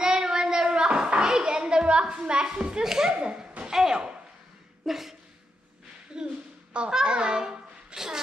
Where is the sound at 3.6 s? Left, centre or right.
Centre.